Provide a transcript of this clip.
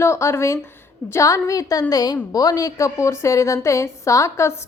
ಅರವಿಂದ್, ಜಾನ್ವಿ ತಂದೆ ಬೋನಿ ಕಪೂರ್ ಸೇರಿದಂತೆ ಸಾಕಷ್ಟು.